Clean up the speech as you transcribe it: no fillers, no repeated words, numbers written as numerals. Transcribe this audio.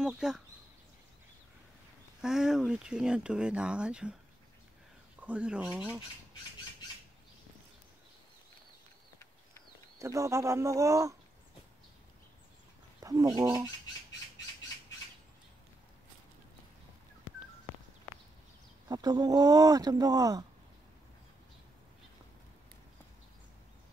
먹자. 아유, 우리 준이는 또 왜 나와가지고 거들어. 점박아 밥 안 먹어? 밥 먹어. 밥 더 먹어, 점박아.